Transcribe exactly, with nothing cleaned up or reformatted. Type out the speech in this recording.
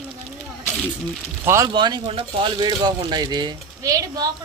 పాలు బాగాకుండా, పాలు వేడి బాగుండా ఇది. వేడి బాగుండా.